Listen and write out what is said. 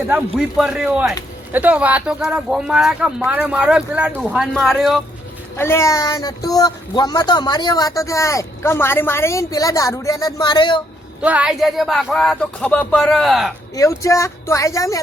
એકદમ ભૂઈ પર રહ્યો હોય. એ તો વાતો કરે ગોમાળા કે મારે મારો પેલા ડુહાન માર્યો. અલે નટુ, ગામમાં તો અમારી એ વાતો થાય કે મારી મારી પેલા દારૂડિયાને જ માર્યો. તો આઈ જજે બાખવા તો ખબર પર. એવું છે તો આઈ જા.